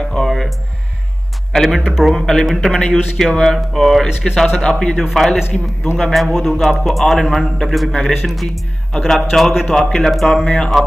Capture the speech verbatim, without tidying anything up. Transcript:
और Elementor pro Elementor मैंने use किया हुआ है। और इसके साथ साथ आपको ये जो फाइल इसकी दूंगा मैं वो दूंगा आपको all in one W P migration की। अगर आप चाहोगे तो आपके लैपटॉप में आप।